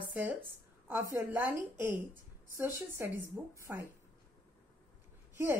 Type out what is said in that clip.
Ourselves of your learning age Social Studies Book 5. Here